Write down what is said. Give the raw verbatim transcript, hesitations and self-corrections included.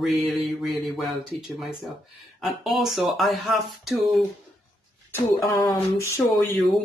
Really, really well teaching myself. And also I have to, to um show you.